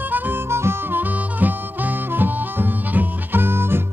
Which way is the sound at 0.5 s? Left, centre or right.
Right.